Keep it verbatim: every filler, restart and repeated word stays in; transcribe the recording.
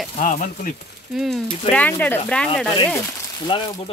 ಹಾ, ಒಂದು clip. ಹ್ಮ್ branded branded ಅದೇ.